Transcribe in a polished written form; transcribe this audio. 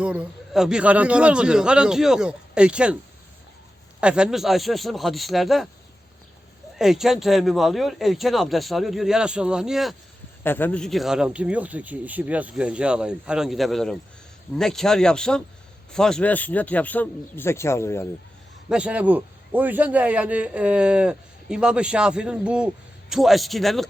Doğru. Bir garanti var mıdır? Garanti yok. Yok. Erken. Efendimiz Aleyhisselam hadislerde erken teyemmüm alıyor, erken abdest alıyor. Diyor ya Resulallah niye? Efendimiz diyor ki garantim yoktur ki işi biraz güvenceye alayım. Her an gidebilirim. Ne kar yapsam, farz veya sünnet yapsam bize kârdır yani. Mesela bu. O yüzden de yani İmam-ı Şafii'nin bu çoğu eskilerin.